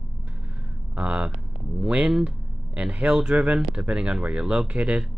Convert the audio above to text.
Wind and hail driven, depending on where you're located.